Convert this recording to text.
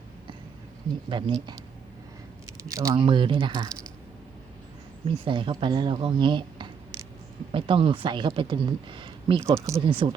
นี่แบบนี้ ระวังมือด้วยนะคะ มีใส่เข้าไปแล้วเราก็แงะ ไม่ต้องใส่เข้าไปจนมีกดเข้าไปจนสุด